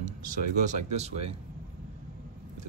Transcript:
So it goes like this way.